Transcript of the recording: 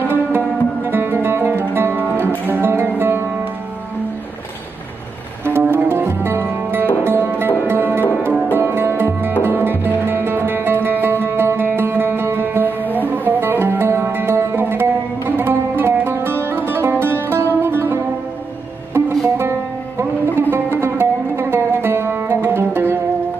(no speech)